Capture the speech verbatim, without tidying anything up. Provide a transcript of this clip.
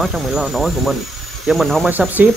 Trong cái lò nối của mình, chứ mình không có sắp xếp.